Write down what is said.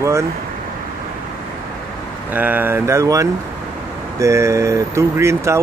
One and that one, the two green towers.